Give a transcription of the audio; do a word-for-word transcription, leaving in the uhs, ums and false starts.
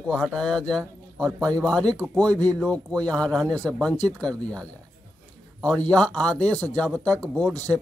को हटाया जाए और पारिवारिक कोई भी लोग को यहाँ रहने से वंचित कर दिया जाए। और यह आदेश जब तक बोर्ड से।